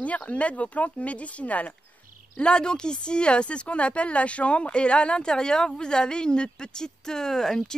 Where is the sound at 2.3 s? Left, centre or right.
Left.